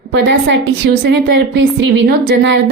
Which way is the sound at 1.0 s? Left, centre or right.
Right.